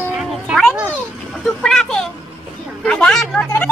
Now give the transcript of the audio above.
করেনি, চুপ করে আছে। দেখ।